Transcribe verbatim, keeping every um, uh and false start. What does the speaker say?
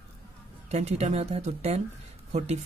Tan theta में आता है तो टेन फोर्टी।